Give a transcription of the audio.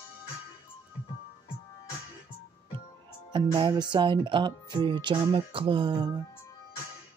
I never signed up for your drama club.